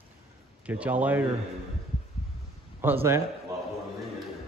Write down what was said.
Catch y'all later. What's that? A lot more than me.